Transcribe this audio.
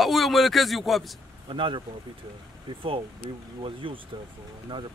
Huyo mwelekezi yuko wapi? Another ball pit before we was used for another.